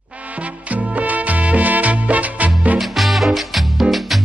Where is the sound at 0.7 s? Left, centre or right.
Right.